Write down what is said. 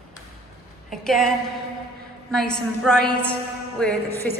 Again, nice and bright with fitted.